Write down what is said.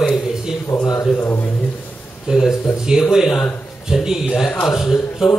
也欣逢了这个我们这个本协会呢成立以来20周。